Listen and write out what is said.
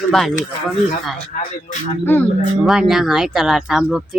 บ้านนี้ก็บ่มีขาย ว่านยังหายตลาดสามรบ